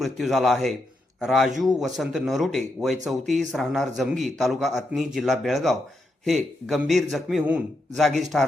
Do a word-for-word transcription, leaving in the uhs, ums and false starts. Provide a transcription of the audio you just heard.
मृत्यू झाला आहे. राजू वसंत नरोटे, वय चौतीस, राहणार जमगी, तालुका अथणी, जिल्हा बेळगाव हे गंभीर जखमी होऊन जागीच ठार.